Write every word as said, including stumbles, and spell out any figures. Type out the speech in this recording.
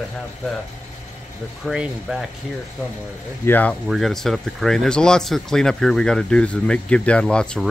Have the the crane back here somewhere, eh? Yeah, we're gonna set up the crane. There's a lots of cleanup here we gotta do to make give Dad lots of room.